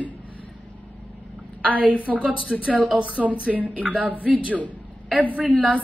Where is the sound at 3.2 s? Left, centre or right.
Right.